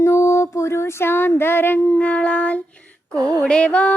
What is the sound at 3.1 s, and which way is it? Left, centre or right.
Music, right.